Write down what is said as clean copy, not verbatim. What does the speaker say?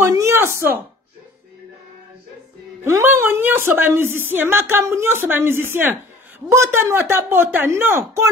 Nyonso, mbongo nyonso bamusicien, makambo nyonso bamusicien, bota no ata bota non.